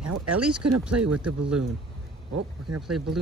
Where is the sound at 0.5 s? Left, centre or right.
Right.